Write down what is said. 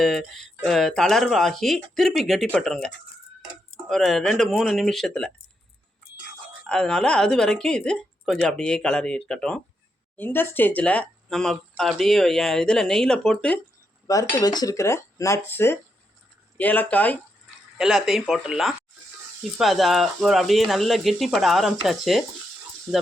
தளர்வாகி திருப்பி கெட்டிப்பட்டுருங்க ஒரு 2-3 நிமிஷத்தில். அதனால் அது வரைக்கும் இது கொஞ்சம் அப்படியே கலரி இருக்கட்டும். இந்த ஸ்டேஜில் நம்ம அப்படியே இதில் நெய்யில் போட்டு வறுத்து வச்சுருக்கிற நட்ஸு, ஏலக்காய் எல்லாத்தையும் போட்டுடலாம். இப்போ அதை ஒரு அப்படியே நல்லா கெட்டிப்பட ஆரம்பித்தாச்சு. இந்த.